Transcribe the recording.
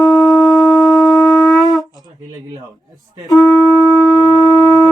অত হিলে গেলে হবে না, স্টেপ।